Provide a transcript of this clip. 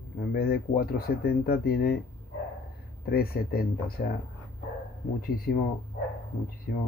En vez de 470 tiene 370, o sea, muchísimo, muchísimo.